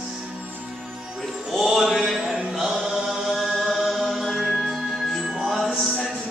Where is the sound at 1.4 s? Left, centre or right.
Centre.